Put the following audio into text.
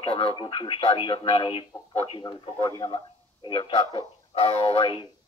Tome odlučuju stariji od mene i počinili po godinama, jel tako,